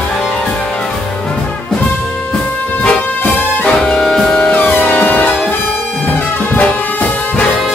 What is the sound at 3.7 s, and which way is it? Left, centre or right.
Music, centre.